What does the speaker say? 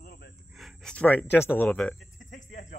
A little bit. Right, just a little bit. It takes the edge off.